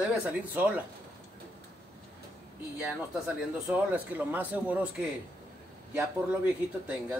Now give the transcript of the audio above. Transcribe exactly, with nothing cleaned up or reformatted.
Debe salir sola. Y ya no está saliendo sola. Es que lo más seguro es que ya por lo viejito tenga.